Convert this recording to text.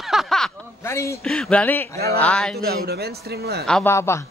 Berani. Berani? Ayolah, itu udah mainstream lah. Apa-apa?